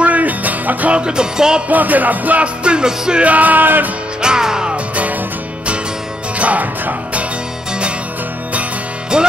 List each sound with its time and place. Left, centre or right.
0.0 s music: right
0.9 s music: right
1.7 s music: right
2.4 s music: right
3.3 s music: right
4.2 s music: centre
6.3 s music: right
9.1 s music: right